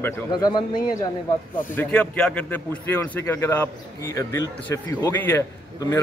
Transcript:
बैठे। रजामंद नहीं है जाने वापस। देखिए अब क्या करते हैं, पूछते हैं उनसे कि अगर आपकी दिल तशफ़ी हो गई है तो मेरा।